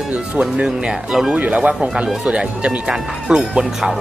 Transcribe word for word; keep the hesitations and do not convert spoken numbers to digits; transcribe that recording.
คือส่วนหนึ่งเนี่ยเรารู้อยู่แล้วว่าโครงการหลวงส่วนใหญ่จะมีการปลูกบนเขา